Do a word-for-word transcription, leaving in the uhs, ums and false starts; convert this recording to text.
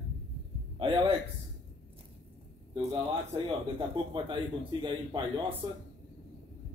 Aí, Alex, teu Galáxia aí, ó, daqui a pouco vai estar aí contigo aí em Palhoça.